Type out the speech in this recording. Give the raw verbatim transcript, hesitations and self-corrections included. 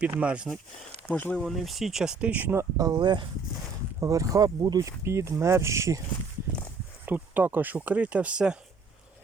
Підмерзнуть. Можливо, не всі, частично, але верха будуть підмерзші. Тут також укрите все.